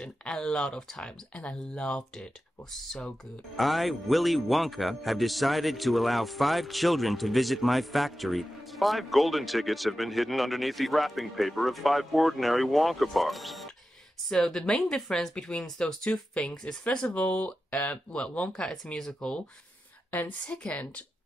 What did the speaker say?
A lot of times, and I loved it. It was so good. I, Willy Wonka, have decided to allow 5 children to visit my factory. 5 golden tickets have been hidden underneath the wrapping paper of 5 ordinary Wonka bars. So the main difference between those two things is, first of all, well, Wonka is a musical, and second,